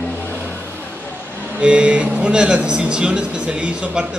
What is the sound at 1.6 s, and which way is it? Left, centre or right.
Speech, right.